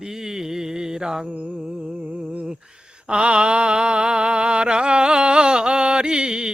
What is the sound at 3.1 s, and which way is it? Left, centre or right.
Mantra, right.